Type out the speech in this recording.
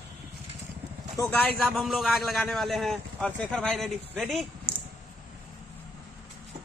तो गाइस अब हम लोग आग लगाने वाले हैं और शेखर भाई रेडी रेडी।